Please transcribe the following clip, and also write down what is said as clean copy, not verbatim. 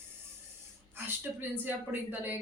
First princi అప్పుడు ఇంత.